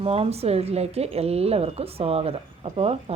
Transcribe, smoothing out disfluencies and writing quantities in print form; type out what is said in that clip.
Moms വേൾഡിലേക്ക് എല്ലാവർക്കും സ്വാഗതം. അപ്പോൾ